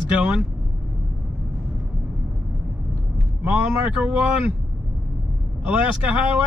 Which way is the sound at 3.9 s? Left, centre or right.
Right.